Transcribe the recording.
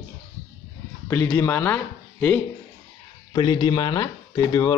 Beli di mana? Beli di mana? Baby.